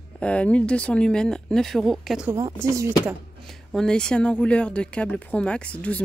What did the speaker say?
1200 lumens, 9,98 €. On a ici un enrouleur de câble Promax, 12